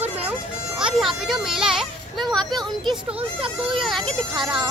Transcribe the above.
में हूँ और यहाँ पे जो मेला है मैं वहाँ पे उनकी स्टॉल्स आपको बना के दिखा रहा।